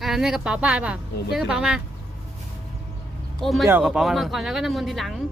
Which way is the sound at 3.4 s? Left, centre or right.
Centre.